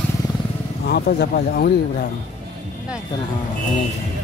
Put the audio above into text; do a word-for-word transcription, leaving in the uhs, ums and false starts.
वहाँ पर झपा जा उंगली बढ़ाना। हाँ हाँ।